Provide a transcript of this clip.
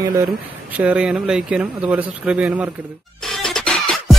എല്ലാവരും ഷെയർ ചെയ്യാനും ലൈക്ക് ചെയ്യാനും അതുപോലെ സബ്സ്ക്രൈബ് ചെയ്യാനും മറക്കരുത്.